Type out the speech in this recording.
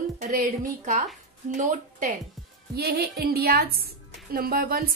Redmi का note 10। ये है इंडियाज नंबर 1।